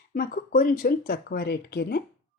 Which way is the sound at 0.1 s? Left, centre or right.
Left.